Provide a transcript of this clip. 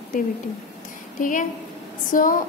ठीक है। सो।